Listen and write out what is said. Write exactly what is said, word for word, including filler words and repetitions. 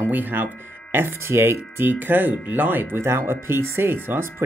And we have F T eight decode live without a P C, so that's pretty.